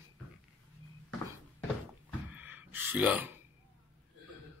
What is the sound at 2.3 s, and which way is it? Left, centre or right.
Gasp, centre.